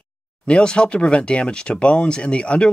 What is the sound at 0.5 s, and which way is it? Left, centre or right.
Speech, left.